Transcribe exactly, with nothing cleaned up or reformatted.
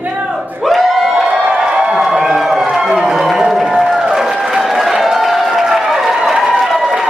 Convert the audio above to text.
This one is Steve Miller.